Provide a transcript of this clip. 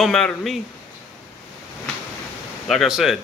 Don't matter to me. Like I said,